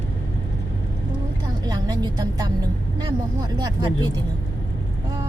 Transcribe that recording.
โอ้ทางหลังนั้นอยู่ต่ำๆหนึ่งน้ำบ่ฮอดลวดฮอดพี่ติเนาะ